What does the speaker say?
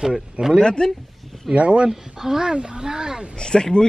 Emily? Nothing? You got one? Hold on, hold on. It's like movie.